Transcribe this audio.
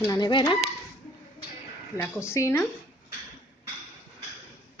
Una nevera, la cocina.